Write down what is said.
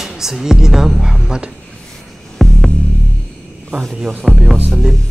Sayyidina Muhammad alihi wasahbihi wasallim.